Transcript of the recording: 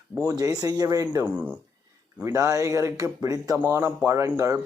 பூஜை செய்ய வேண்டும். விநாயகருக்கு பிடித்தமான பழங்கள்.